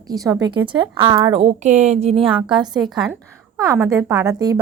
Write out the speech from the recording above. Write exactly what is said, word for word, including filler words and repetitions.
কী সব এঁকেছে। আর ওকে যিনি আঁকা শেখান, আমাদের পাড়াতেই।